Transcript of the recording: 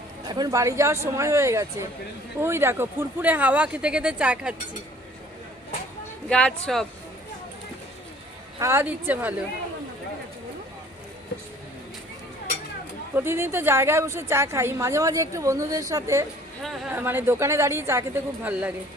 এখন বাড়ি যাওয়ার সময় হয়ে গেছে। ওই দেখো ফুরফুরে হাওয়া খেতে খেতে চা খাচ্ছি। গাছ সব হাওয়া দিচ্ছে ভালো। প্রতিদিন তো জায়গায় বসে চা খাই, মাঝে মাঝে একটু বন্ধুদের সাথে মানে দোকানে দাঁড়িয়ে চা খেতে খুব ভালো লাগে।